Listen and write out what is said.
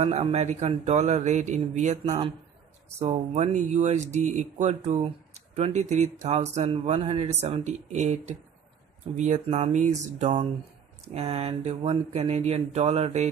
American dollar rate in Vietnam. So 1 USD equal to 23,178 Vietnamese dong, and 1 Canadian dollar rate.